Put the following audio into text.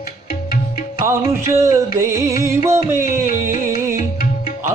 அனுஷ தெய்வமே.